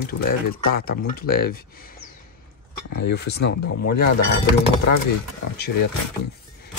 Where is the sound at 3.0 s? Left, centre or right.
Left.